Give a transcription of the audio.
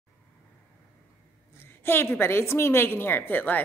Hey everybody, it's me, Megan, here at FitLife.